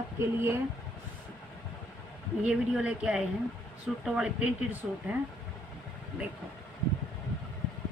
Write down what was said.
आपके लिए ये वीडियो लेके आए हैं, सूटों वाले प्रिंटेड सूट हैं। देखो।